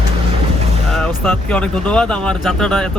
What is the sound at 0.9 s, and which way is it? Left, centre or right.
Speech, centre.